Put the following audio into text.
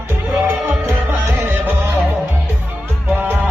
เพราะเธอไม่บอก ว่า